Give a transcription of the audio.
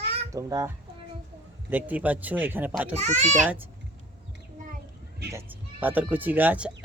তোমরা দেখতেই পাচ্ছ এখানে পাথরকুচি গাছ যাচ্ছে, পাথরকুচি গাছ।